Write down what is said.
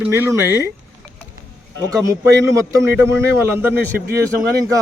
నీళ్లున్నాయి. ఒక 30 ఇండ్లు మొత్తం నీట మునిగినాయి. వాళ్ళందరినీ షిఫ్ట్ చేసినాం. కానీ ఇంకా.